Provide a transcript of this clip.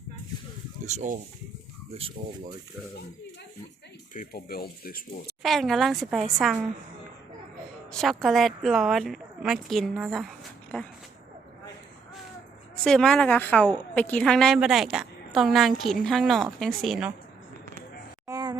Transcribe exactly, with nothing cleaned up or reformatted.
This all, this all like um, people build this wood. แฟนกำลังสิไปสั่งช็อกโกแลตร้อนมากินเนาะจ้ะก็ซื้อมาแล้วก็เขาไปกินข้างในบ่ได้กะต้องนั่งกินข้างนอกจังซี่เนาะ